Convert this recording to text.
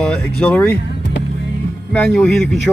Auxiliary, manual heater control.